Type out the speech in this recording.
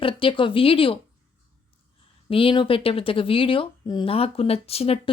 ప్రతి ఒక్క వీడియో, నేను పెట్టే ప్రతి ఒక్క వీడియో నాకు నచ్చినట్టు.